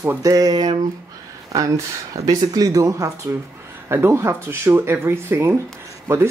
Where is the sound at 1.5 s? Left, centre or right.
Right.